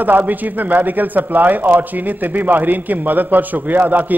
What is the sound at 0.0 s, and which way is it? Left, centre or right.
A man's voice, right.